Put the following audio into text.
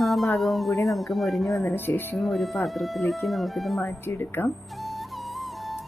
ഭാഗവും കൂടി നമുക്ക് മൊരിഞ്ഞു വന്നതിന് ശേഷം ഒരു പാത്രത്തിലേക്ക് നമുക്കിത് മാറ്റിയെടുക്കാം.